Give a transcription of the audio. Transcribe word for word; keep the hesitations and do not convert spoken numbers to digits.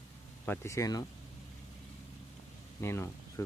పత్తి చేను నేను.